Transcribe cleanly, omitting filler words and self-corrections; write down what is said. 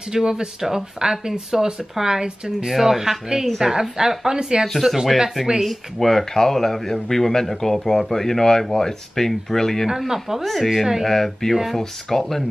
To do other stuff. I've been so surprised and so happy that I've honestly had such the best week. Work out. Like, we were meant to go abroad, but you know what? It's been brilliant. I'm not bothered seeing beautiful Scotland.